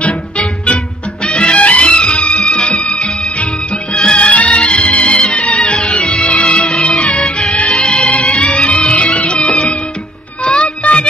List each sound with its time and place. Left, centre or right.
1.2 s music: left
4.3 s music: left